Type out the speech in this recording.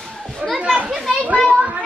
Look, I can make my own.